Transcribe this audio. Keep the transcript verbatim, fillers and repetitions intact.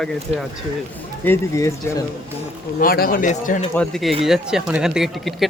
গেঁথে আছে। এইদিকে স্টেশন। আমরা এখন স্টেশনের পথ দিকে এগিয়ে যাচ্ছি। এখন এখান থেকে টিকিট কেটে।